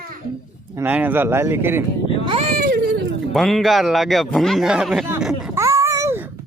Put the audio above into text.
અને અહીંયા જો લાલી કરીને ભંગાર લાગે, ભંગાર.